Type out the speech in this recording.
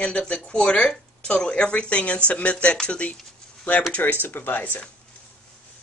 End of the quarter, total everything and submit that to the laboratory supervisor.